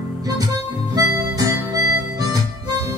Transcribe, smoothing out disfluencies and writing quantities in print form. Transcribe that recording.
(no speech)